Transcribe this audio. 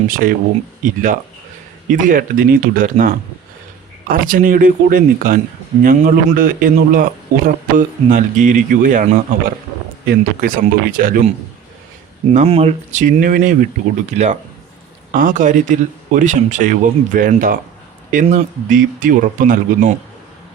സംശയവും ഇല്ല. ഇത് കേട്ടതിനെ തുടർന്ന് അർച്ചനയുടെ കൂടെ നിൽക്കാൻ ഞങ്ങളുണ്ട് എന്നുള്ള ഉറപ്പ് നൽകിയിരിക്കുകയാണ് അവർ. എന്തൊക്കെ സംഭവിച്ചാലും നമ്മൾ ചിന്നുവിനെ വിട്ടുകൊടുക്കില്ല, ആ കാര്യത്തിൽ ഒരു സംശയവും വേണ്ട എന്ന് ദീപ്തി ഉറപ്പ് നൽകുന്നു.